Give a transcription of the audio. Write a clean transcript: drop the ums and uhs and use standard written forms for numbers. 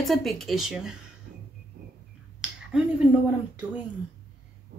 It's a big issue. I don't even know what I'm doing.